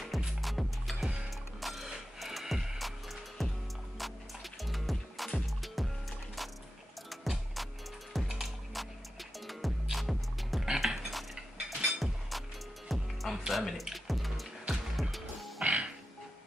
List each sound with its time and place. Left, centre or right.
0.4 s music: centre
7.1 s music: centre
10.7 s music: centre
11.0 s music: centre
15.6 s music: right